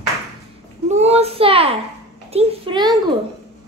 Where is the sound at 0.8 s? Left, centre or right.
Centre.